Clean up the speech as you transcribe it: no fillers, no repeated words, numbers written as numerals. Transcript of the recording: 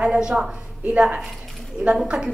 المعالجة إلى نقط.